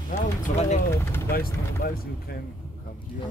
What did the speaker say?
Now it's all nice, you can come here.